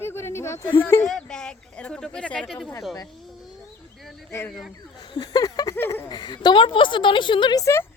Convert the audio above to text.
তোমার পোস্ট তো অনেক সুন্দর হইছে।